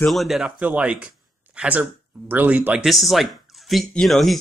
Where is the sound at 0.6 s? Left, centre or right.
Centre.